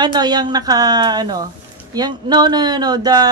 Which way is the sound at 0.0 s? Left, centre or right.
Centre.